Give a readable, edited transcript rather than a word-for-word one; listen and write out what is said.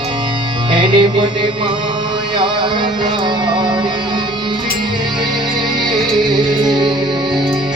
એને મને માયા લગાડી.